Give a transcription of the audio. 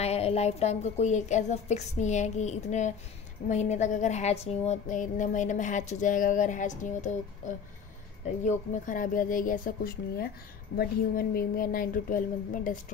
Life time का कोई एक ऐसा फिक्स नहीं है कि इतने महीने तक अगर हैच नहीं हुआ, इतने महीने में हैच हो जाएगा, अगर हैच नहीं हुआ तो योक में ख़राबी आ जाएगी, ऐसा कुछ नहीं है। But human being में 9 to 12 month में।